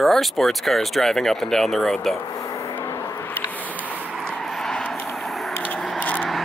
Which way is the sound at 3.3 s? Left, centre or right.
Left.